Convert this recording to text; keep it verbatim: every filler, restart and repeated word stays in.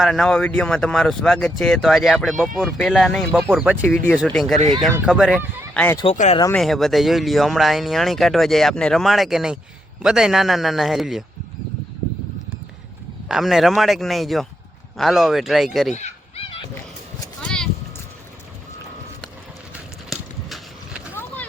મારા નવા વિડીયોમાં તમારું સ્વાગત છે. તો આજે આપણે બપોર પહેલાં નહીં, બપોર પછી વિડીયો શૂટિંગ કરીએ. કેમ ખબર હે? અહીંયા છોકરા રમે છે બધા, જોઈ લ્યો. હમણાં એની અણી કાઢવા જાય, આપને રમાડે કે નહીં? બધાય નાના નાના હે, જોઈ લ્યો. આમને રમાડે કે નહીં? જો, હાલો હવે ટ્રાય કરી.